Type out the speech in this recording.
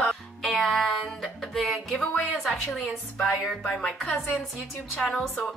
And the giveaway is actually inspired by my cousin's YouTube channel, so